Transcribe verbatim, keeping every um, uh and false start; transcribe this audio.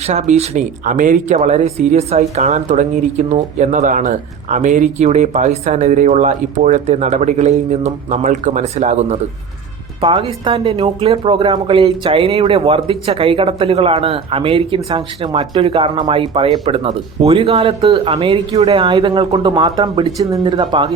ഭീഷണി അമേരിക്ക വളരെ സീരിയസ് ആയി കാണാൻ തുടങ്ങിയിരിക്കുന്നു എന്നതാണ് അമേരിക്കയുടെ പാകിസ്ഥാനെതിരെയുള്ള ഇപ്പോഴത്തെ നടപടികളിൽ നിന്നും നമ്മൾക്ക് മനസ്സിലാകുന്നത്. പാകിസ്ഥാന്റെ ന്യൂക്ലിയർ പ്രോഗ്രാമുകളിൽ ചൈനയുടെ വർദ്ധിച്ച കൈകടത്തലുകളാണ് അമേരിക്കൻ സാങ്ഷന് മറ്റൊരു കാരണമായി പറയപ്പെടുന്നത്. ഒരു കാലത്ത് അമേരിക്കയുടെ ആയുധങ്ങൾ കൊണ്ട് മാത്രം പിടിച്ചു നിന്നിരുന്ന പാകിസ്ഥാൻ.